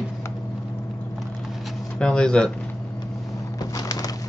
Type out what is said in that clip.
Found these at